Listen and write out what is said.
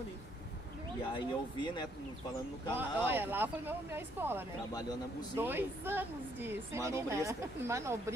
Ali. E aí eu vi, né, falando no canal. Olha, lá foi minha escola, né? Trabalhou na Buzinho. 2 anos de Manobrista. Manobrista.